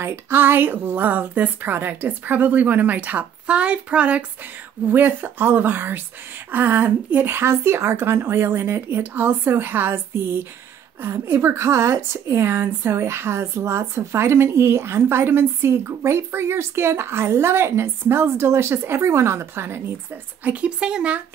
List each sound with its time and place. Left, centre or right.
0.0 s a woman's voice: right
20.4 s speech: centre